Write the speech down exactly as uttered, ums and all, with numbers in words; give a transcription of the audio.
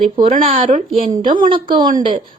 பரிபூரண அருள் என்றும் உனக்கு உண்டு.